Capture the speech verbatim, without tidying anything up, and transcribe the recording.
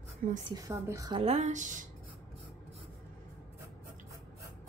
מוסיפה בחלש.